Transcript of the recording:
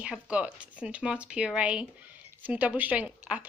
We have got some tomato puree, some double strength apple